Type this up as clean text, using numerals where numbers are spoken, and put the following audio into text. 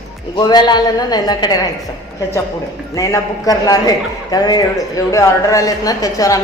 गोव्याला आलं ना, नैनाकडे राहायचं. ह्याच्या पुढे नैना बुक करणार आहे, कारण एवढे एवढे ऑर्डर आलेत ना त्याच्यावर. आम्ही.